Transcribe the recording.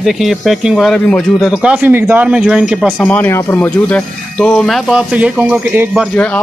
देखिए ये पैकिंग वगैरह भी मौजूद है। तो काफ़ी मिकदार में जो है इनके पास सामान यहाँ पर मौजूद है। तो मैं तो आपसे ये कहूँगा कि एक बार जो है।